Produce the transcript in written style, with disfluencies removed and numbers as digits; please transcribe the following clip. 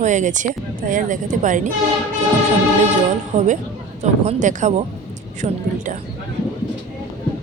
হয়ে গেছে, তাই আর দেখাতে পারিনি। যখন শনবিলে জল হবে তখন দেখাবো শনবিলটা।